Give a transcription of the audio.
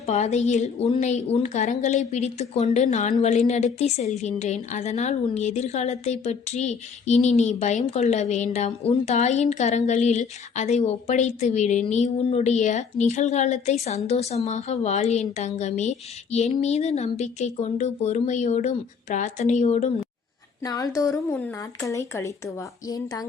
பாதையில் உன்னை உன் கரங்களை பிடித்து கொண்டு நான் வழிநடத்தி செல்கின்றேன். அதனால் உன் எதிர்காலத்தை பற்றி இனி நீ பயம் கொள்ள வேண்டாம். உன் தாயின் கரங்களில் அதை ஒப்படைத்து விடு. நீ உன்னுடைய நிகழ்காலத்தை சந்தோஷமாக வாழ் என் தங்கமே. என் மீது நம்பிக்கை கொண்டு பொறுமையோடும் பிரார்த்தனையோடும் நாள்தோறும் உன் நாட்களை கழித்து வா. என்.